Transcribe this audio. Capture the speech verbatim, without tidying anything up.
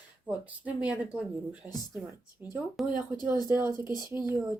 Вот, з ними я не планирую сейчас снимать видео. Ну, я хотіла сделать якесь відео.